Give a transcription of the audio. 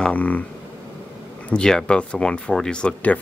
Yeah, both the 140s look different.